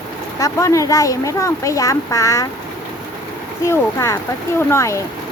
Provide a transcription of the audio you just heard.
กับบ่ได้แม่ทองไปยามปลาซิวค่ะ ปลาซิวน้อย